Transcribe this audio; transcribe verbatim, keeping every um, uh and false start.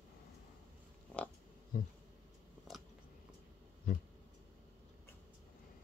음. 음.